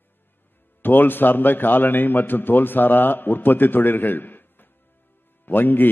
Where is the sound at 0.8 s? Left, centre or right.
Left.